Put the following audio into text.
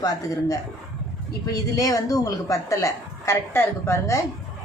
பார்த்துக்கிறோங்க. இப்போ இதிலே வந்து உங்களுக்கு பத்தலை, கரெக்டாக இருக்குது பாருங்கள்.